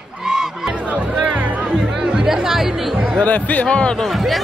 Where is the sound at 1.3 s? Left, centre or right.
Right.